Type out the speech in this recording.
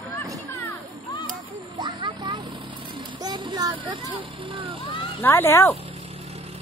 डर लागत है। ना ले आओ।